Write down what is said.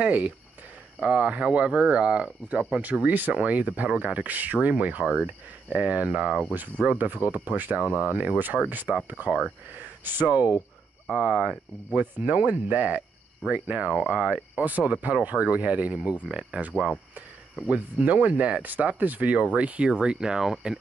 However, up until recently, the pedal got extremely hard and was real difficult to push down on. It was hard to stop the car. So, with knowing that right now, also the pedal hardly had any movement as well. With knowing that, stop this video right here, right now, and